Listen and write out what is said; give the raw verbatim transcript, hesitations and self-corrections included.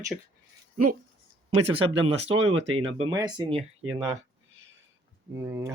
Ну, ми це все будемо настроювати і на B M S, і на м,